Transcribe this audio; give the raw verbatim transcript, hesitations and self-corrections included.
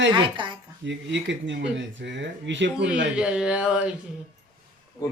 ऐका ऐका. एक- एकच नाही म्हणायचं, विषय पुढला. पुरीला लावायचे.